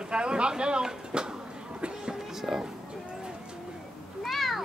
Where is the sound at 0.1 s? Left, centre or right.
Right.